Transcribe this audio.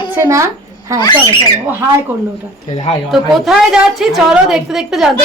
না, হ্যাঁ চলো চলো, ও হাই করলো ওটা। তো কোথায় যাচ্ছি চলো দেখতে দেখতে জানতে।